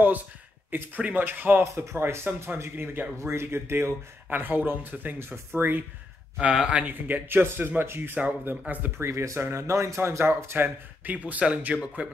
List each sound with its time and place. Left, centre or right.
0.7 s speech: right
1.6 s speech: right
4.3 s speech: right
6.4 s speech: centre
6.9 s speech: right
8.9 s speech: right
11.1 s speech: right